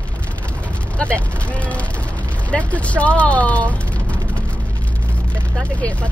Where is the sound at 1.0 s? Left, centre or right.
Centre.